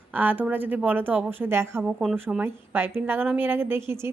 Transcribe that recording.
তোমরা যদি বলো তো অবশ্যই দেখাবো কোনো সময়। পাইপিং লাগানো আমি এর আগে দেখিয়েছি।